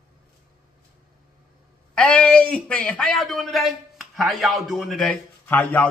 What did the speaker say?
Hey, man, how y'all doing today? How y'all doing today? How y'all